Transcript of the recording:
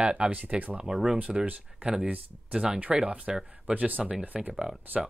That obviously takes a lot more room, so there's kind of these design trade-offs there, but just something to think about. So.